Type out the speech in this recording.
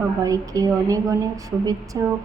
সবাইকে অনেক অনেক শুভেচ্ছা।